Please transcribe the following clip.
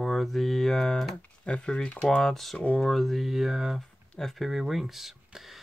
The FPV quads or the FPV wings.